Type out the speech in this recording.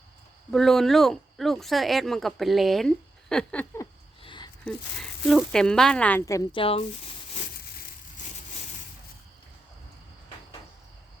บอลลูนลูก ลูกเซอร์เอสมันก็เป๋นเหลน ลูกเต๋มบ้านหลานเต๋มจอง